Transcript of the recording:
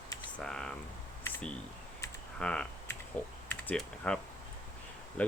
3 4 5 6 7 นะครับ แล้ว